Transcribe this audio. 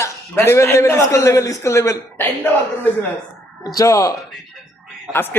Level level score level score level. টাইমটা বার করে দিয়েছি ম্যাচ। চ আজকে।